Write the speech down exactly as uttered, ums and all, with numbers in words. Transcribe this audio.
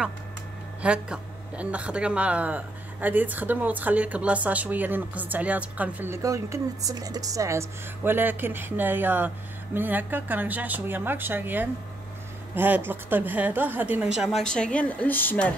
هكا، لأن خضرة ما غادي تخدم وتخلي لك بلاصة شوية اللي نقصت عليها تبقى مفلقه ويمكن تسلح ديك الساعات. ولكن حنايا من هكا كنرجع شوية marche arrière بهذا القطب هذا، غادي نرجع marche arrière للشمال.